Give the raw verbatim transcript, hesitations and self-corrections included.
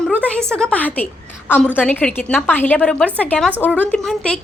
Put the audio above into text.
अमृता हे सगळं पाहते. अमृताने खिडकीतना पाहिल्याबरोबर सगळ्यांनाच ओरडून ती म्हणते.